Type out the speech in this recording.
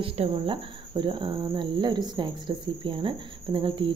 ഇഷ്ടമുള്ള ഒരു നല്ലൊരു സ്നാക്സ് റെസിപ്പിയാണ്. അപ്പം നിങ്ങൾ